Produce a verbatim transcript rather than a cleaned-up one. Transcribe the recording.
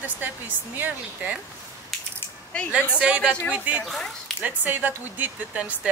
The step is nearly ten. Hey, let's say that we did. Let's say that we did the ten steps.